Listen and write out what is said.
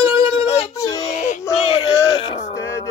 A Jeweled Lotus extended.